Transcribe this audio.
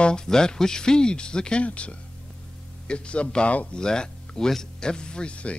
Off that which feeds the cancer. It's about that with everything.